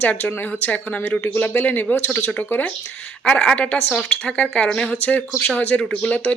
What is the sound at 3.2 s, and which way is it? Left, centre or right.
A woman's voice, centre.